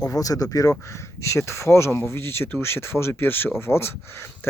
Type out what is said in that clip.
Owoce dopiero się tworzą, bo widzicie, tu już się tworzy pierwszy owoc.